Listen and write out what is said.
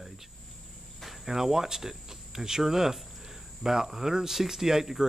Gauge, and I watched it, and sure enough, about 168 degrees.